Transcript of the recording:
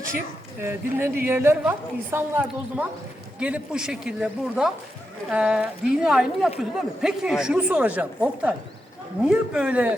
İçip dinlendiği yerler var. İnsanlar da o zaman gelip bu şekilde burada dini ayini yapıyordu, değil mi? Peki şunu soracağım Oktay. Niye böyle?